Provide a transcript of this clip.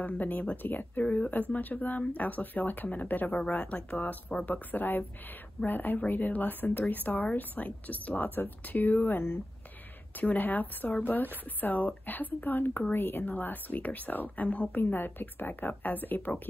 Haven't been able to get through as much of them. I also feel like I'm in a bit of a rut. Like the last 4 books that I've read, I've rated less than 3 stars, like just lots of 2 and 2.5 star books. So it hasn't gone great in the last week or so. I'm hoping that it picks back up as April keeps